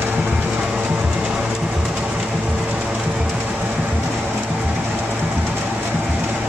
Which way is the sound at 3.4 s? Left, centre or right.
Right.